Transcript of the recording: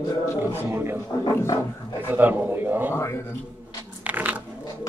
Morgan. Jak za darmo Morgan. A, jeden.